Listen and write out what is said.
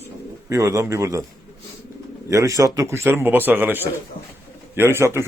Bir oradan bir buradan. Yarış attığı kuşların babası arkadaşlar. Yarış attığı.